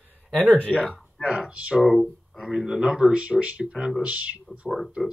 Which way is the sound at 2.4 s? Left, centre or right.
Centre.